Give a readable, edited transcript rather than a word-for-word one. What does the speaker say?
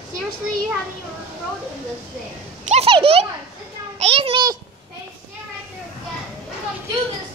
Seriously, you haven't even rode in this thing. Yes, I did. Come on, sit down. Excuse me. Hey, stand right there again. We're gonna do this.